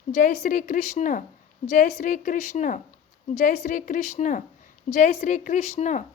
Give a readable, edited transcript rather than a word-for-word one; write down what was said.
Jai Shri Krishna, Jai Shri Krishna, Jai Shri Krishna, Jai Shri Krishna.